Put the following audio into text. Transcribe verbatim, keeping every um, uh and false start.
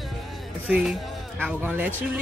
See, I was gonna let you leave.